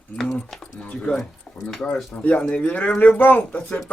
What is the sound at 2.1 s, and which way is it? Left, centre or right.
Speech, left.